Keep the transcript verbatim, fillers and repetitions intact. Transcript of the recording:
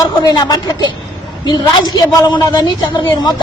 దొరకరు నా బట్టలకి. వీళ్ళు రాజకీయ బలం ఉండదని చంద్రగిరి మొత్తం.